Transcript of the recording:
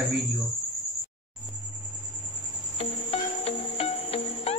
Video.